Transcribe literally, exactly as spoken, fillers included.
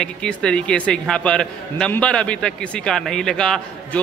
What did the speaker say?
कि किस तरीके से यहाँ पर नंबर अभी तक किसी का नहीं लगा। जो।